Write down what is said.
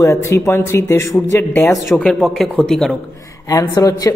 3.3-তে সূর্যের ড্যাশ চোখের পক্ষে ক্ষতিকারক। অ্যান্সার হচ্ছে